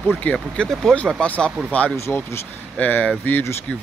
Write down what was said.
Por quê? Porque depois vai passar por vários outros vídeos que